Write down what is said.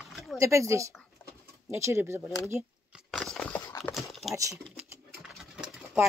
Вот Ты опять здесь? У меня череп заболел. Иди. Пачи.